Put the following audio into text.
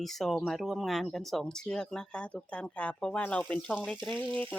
ซอมาร่วมงานกันสองเชือกนะคะ ทุกท่านค่ะ เพราะว่าเราเป็นช่องเล็กๆ